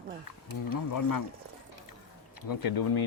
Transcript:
เลย ร้อนมาก สังเกตดูมันมี